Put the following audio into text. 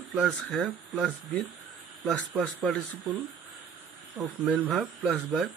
Plus have plus been plus past participle of main verb plus by.